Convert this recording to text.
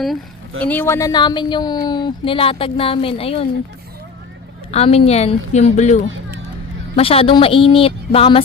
Iniwan na namin yung nilatag namin. Ayun. Amin yan, yung blue. Masyadong mainit. Baka mas